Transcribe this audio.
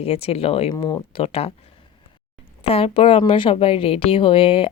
লেগেছিল ওই মুহূর্তটা। তারপর আমরা সবাই রেডি হয়ে।